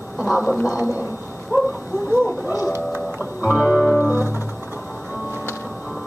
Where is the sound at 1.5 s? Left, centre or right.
Right.